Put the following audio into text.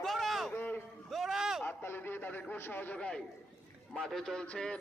দৌড়াও দৌড়াও। হাততালি দিয়ে তাদেরকে উৎসাহ যোগাই। মাঠে চলছে।